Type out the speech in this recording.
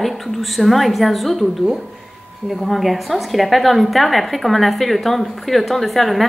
Aller tout doucement et bien au dodo, le grand garçon, parce qu'il n'a pas dormi tard, mais après comme on a pris le temps de faire le